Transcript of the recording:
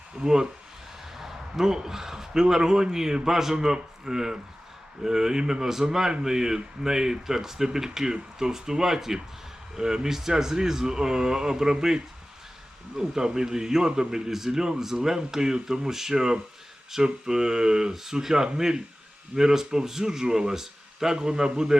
Вот. Ну, в пеларгонії бажано именно зональної, в неї так стебельки товстуваті, місця зрізу обробити, ну, там, или йодом, или зеленкою, тому що щоб суха гниль не розповсюджувалась, так вона буде.